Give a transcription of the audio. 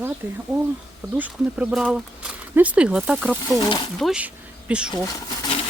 О, подушку не прибрала. Не встигла, так раптово дощ пішов.